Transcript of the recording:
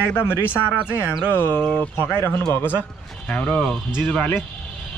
एकदम रिसाएर चाहिँ हाम्रो फकाइराख्नु भएको छ हाम्रो जिजुबाले।